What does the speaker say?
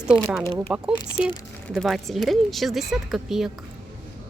100 грамів в упаковці 20 гривень 60 копійок.